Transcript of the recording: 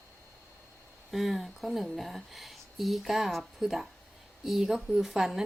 ข้อ1นะคะ 이가 아프다 이 ก็คือฟันนั่น